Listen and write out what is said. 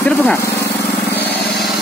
திருப்புங்க.